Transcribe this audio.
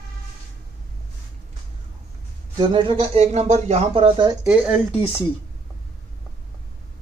Generator का एक number यहाँ पर आता है ALTC।